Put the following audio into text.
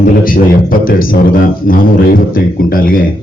1,72,458 ಕ್ವಿಂಟಾಲ್ಗೆ.